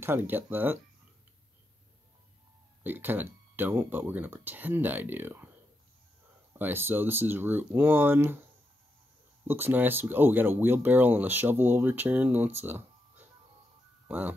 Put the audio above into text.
Kind of get that. I kind of don't, but we're going to pretend I do. Alright, so this is Route 1. Looks nice. Oh, we got a wheelbarrow and a shovel overturned. That's a... Wow.